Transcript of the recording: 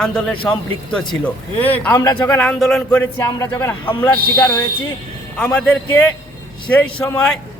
আন্দোলনে সম্পৃক্ত ছিল। আমরা যখন আন্দোলন করেছি, আমরা যখন হামলার শিকার হয়েছি, আমাদেরকে সেই সময়